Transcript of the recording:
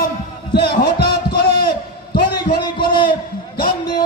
যে হঠাৎ করে তড়িঘড়ি করে গান্ধী।